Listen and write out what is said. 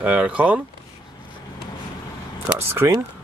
Aircon, touch screen.